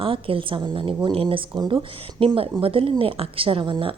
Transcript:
ಆ ಕೆಲಸವನ್ನು ನೀವು ನೆನೆಸ್ಕೊಂಡು ನಿಮ್ಮ ಮೊದಲನೇ ಅಕ್ಷರವನ್ನು.